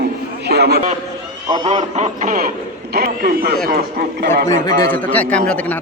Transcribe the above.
সে আমাদের অপর পক্ষে কিন্তু প্রস্তুত। 1 মিনিট ভিডিও হয়েছে তো ক্যামেরা থেকে না।